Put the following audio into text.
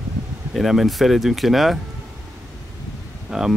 And I'm in Feridun Kenar. I'm